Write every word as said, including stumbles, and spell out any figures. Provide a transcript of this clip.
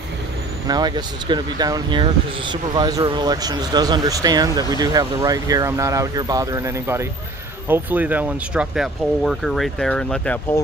Now I guess it's gonna be down here because the supervisor of elections does understand that we do have the right here. I'm not out here bothering anybody. Hopefully they'll instruct that poll worker right there and let that poll